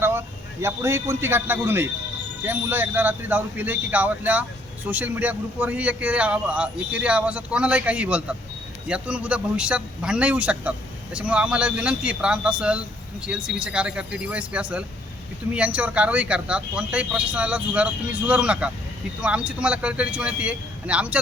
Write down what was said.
करावं. यापुढेही कोणती घटना घडू नये. ते मुलं एकदा रात्री दारू पिले की गावातल्या सोशल मीडिया ग्रुपवरही एकेरी आवाजात कोणालाही काही बोलतात. यातून उद्या भविष्यात भांडणं येऊ शकतात. त्याच्यामुळे आम्हाला विनंती आहे, प्रांत असेल, तुमची LCBचे कार्यकर्ते, DYSP असेल, की तुम्ही यांच्यावर कारवाई करतात. कोणत्याही प्रशासनाला तुम्ही जुगारू नका. ही आमची तुम्हाला कळकळीची विनंती आहे आणि आमच्या.